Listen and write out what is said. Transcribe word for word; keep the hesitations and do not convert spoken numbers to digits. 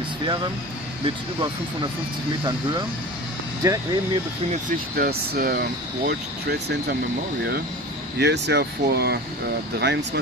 Sphäre mit über fünfhundertfünfzig Metern Höhe. Direkt neben mir befindet sich das äh, World Trade Center Memorial. Hier ist ja vor äh, dreiundzwanzig